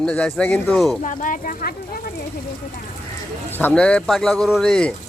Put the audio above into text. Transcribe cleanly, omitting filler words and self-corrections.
সামনে যাইস না কিন্তু। বাবা এটা হাঁটু জায়গা রেখে দিয়েছে কেন? সামনে পাগলা গরু রে।